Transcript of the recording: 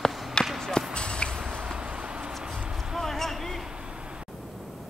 Good shot. Go ahead, B.